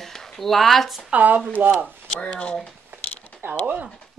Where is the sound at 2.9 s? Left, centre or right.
Right.